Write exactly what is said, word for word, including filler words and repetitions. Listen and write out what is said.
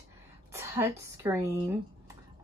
Touchscreen.